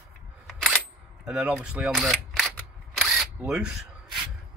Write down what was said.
And then obviously on the loose.